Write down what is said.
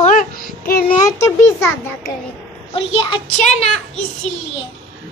और कनेक्ट भी ज़्यादा करें और ये अच्छा ना इसलिए।